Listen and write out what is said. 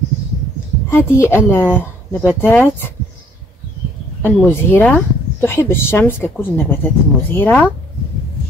هذه النباتات المزهرة تحب الشمس ككل النباتات المزهرة.